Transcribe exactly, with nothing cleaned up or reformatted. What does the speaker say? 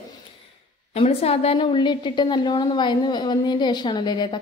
നമ്മൾ സാധാരണ ഉള്ളി ഇട്ടിട്ട് നല്ലോണം വയന്ന് വന്നതിന് ശേഷമാണല്ലോ അല്ലേ?